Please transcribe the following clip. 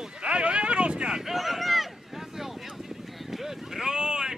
Där, jag är över Oskar! Över! Bra!